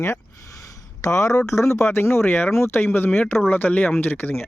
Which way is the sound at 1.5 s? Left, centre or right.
Left.